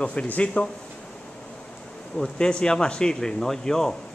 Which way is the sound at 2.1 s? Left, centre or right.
Centre.